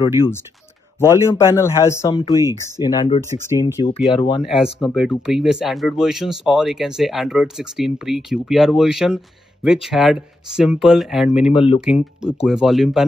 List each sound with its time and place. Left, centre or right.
0.0 s speech: centre
4.4 s speech: centre
11.5 s speech: left
11.8 s speech: centre